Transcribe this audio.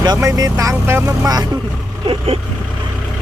เดี๋ยวไม่มีตังค์เติมน้ำมัน